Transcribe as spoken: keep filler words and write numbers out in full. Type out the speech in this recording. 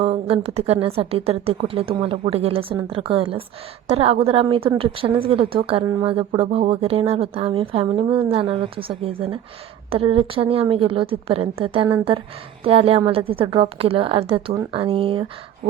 गणपती करण्यासाठी. तर ते कुठले तुम्हाला पुढे गेल्याच्या नंतर कळलंच. तर अगोदर आम्ही इथून रिक्षानेच गेलो होतो, कारण माझा पुढं भाऊ वगैरे येणार होता, आम्ही फॅमिली मिळून जाणार होतो सगळेजण. तर रिक्षाने आम्ही गेलो तिथपर्यंत. त्यानंतर ते आले, आम्हाला तिथं ड्रॉप केलं अर्ध्यातून आणि.